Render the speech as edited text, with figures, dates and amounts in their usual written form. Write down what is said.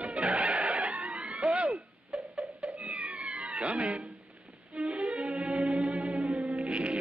Oh! Come in.